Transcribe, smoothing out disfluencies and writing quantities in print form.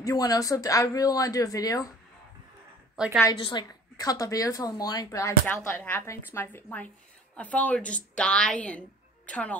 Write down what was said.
You want to know something? I really want to do a video. Like, I just, like, cut the video till the morning, but I doubt that happened because my phone would just die and turn off.